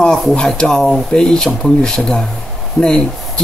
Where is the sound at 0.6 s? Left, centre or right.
Centre.